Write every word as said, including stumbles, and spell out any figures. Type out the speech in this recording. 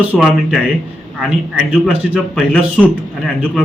सोळा मिनिटे आहे आणि अँजिओप्लास्टीचा पहिला सूट आणि अँजिओप्ला.